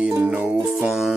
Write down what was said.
No fun.